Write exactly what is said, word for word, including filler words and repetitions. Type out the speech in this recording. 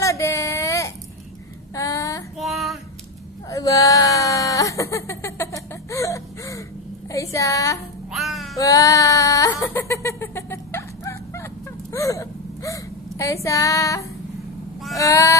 Halo, Dek. Ah. Wah. Aisyah. Wah. Aisyah. Wah.